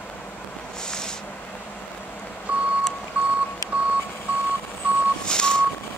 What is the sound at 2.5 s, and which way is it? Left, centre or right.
Vehicle, right.